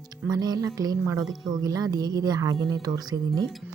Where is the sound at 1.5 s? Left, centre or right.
Centre.